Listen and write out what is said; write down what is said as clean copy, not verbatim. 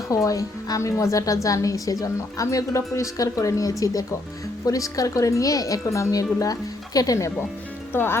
হয়, আমি মজাটা জানি, সেজন্য আমি এগুলো পরিষ্কার করে নিয়েছি। দেখো, পরিষ্কার করে নিয়ে এখন আমি এগুলা কেটে নেব। তো।